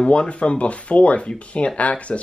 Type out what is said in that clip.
One from before if you can't access